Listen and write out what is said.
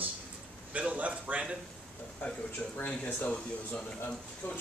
Middle left, Brandon. Hi, Coach. Brandon Castell with the Ozone. Coach,